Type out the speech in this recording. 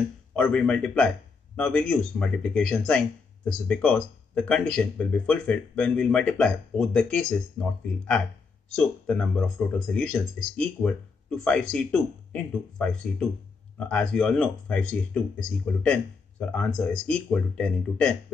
Or we'll multiply. Now we'll use multiplication sign. This is because the condition will be fulfilled when we'll multiply both the cases, not we'll add. So the number of total solutions is equal to 5C2 into 5C2. Now as we all know, 5C2 is equal to 10. So our answer is equal to 10 into 10,